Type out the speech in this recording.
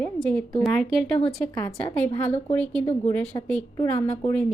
যেহেতু নারকেলটা হচ্ছে কাঁচা, তাই ভালো করে কিন্তু গুড়ের সাথে একটু রান্না করে।